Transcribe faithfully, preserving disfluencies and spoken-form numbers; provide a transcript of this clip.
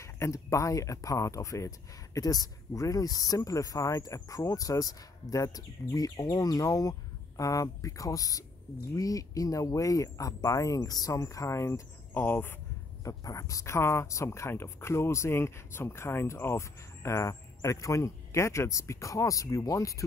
and buy a part of it. It is really simplified a process that we all know, uh, because we in a way are buying some kind of uh, perhaps car, some kind of clothing, some kind of uh, electronic gadgets, because we want to.